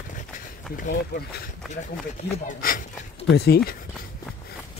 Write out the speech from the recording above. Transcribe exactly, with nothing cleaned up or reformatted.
Y todo por ir a competir, vamos. Pues sí.